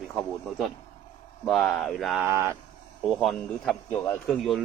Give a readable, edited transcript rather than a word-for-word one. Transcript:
เป็นข้อมูลเบื้องต้น ว่าเวลา overhaul หรือทำเกี่ยวกับเครื่องยนต์